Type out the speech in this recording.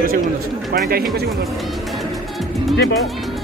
Segundos, 45 segundos. Tiempo.